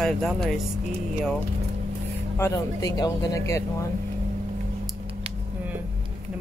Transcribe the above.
$5. Ew. I don't think I'm gonna get one.